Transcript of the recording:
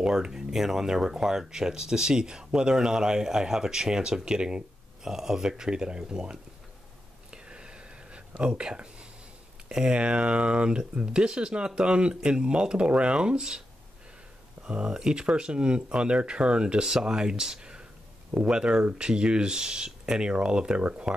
Board and on their required chits to see whether or not I have a chance of getting a victory that I want. Okay. And this is not done in multiple rounds. Each person on their turn decides whether to use any or all of their required.